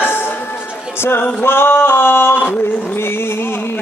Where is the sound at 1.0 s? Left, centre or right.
Left.